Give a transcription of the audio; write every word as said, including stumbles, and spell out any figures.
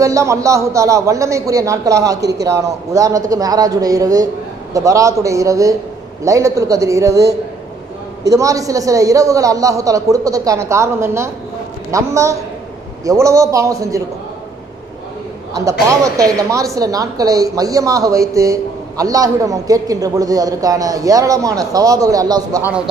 எல்லாம் அல்லாஹு தாலா வல்லமைக்குரிய நாட்களாக ஆக்கியிருக்கிறானோ, உதாரணத்துக்கு மேராஜுடைய இரவு, இந்த பராத்துடைய இரவு, லைலத்துல் கதிர் இரவு, இது மாதிரி சில சில இரவுகள் அல்லாஹு தாலா கொடுப்பதற்கான காரணம் என்ன? நம்ம எவ்வளவோ பாவம் செஞ்சுருக்கோம். அந்த பாவத்தை இந்த மாதிரி சில நாட்களை மையமாக வைத்து அல்லாஹ்விடம் நாம் கேட்கின்ற பொழுது அதற்கான ஏராளமான சவாபுகளை அல்லாஹ் சுப்ஹானஹு.